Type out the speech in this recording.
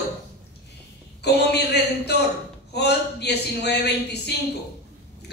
Como mi redentor, Job 19:25.